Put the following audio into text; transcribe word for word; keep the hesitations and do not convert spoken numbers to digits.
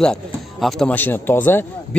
Avtomashina toza.